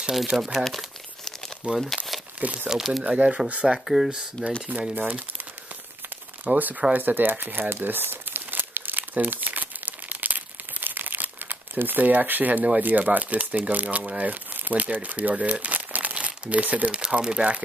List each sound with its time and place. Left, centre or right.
0.1 s speech: centre
1.6 s speech: right
2.7 s speech: centre
3.0 s speech: right
3.6 s speech: centre
4.4 s speech: centre
4.9 s speech: right
6.4 s speech: right
7.0 s crumpling: right
12.6 s speech: right